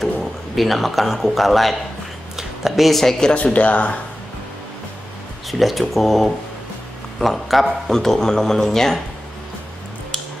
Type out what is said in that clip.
Dinamakan Kuka Lite. Tapi saya kira sudah cukup lengkap untuk menu-menunya.